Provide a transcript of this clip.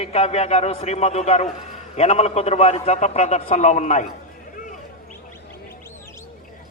కావ్య గారు, శ్రీమధు గారు, యనమల కుదురు వారి జత ప్రదర్శనలో ఉన్నాయి.